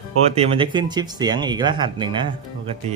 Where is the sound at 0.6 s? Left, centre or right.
Centre.